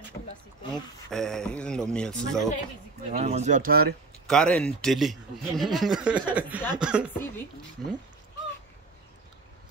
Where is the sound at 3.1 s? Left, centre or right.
Right.